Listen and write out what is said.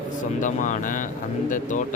சொந்தமான அந்த.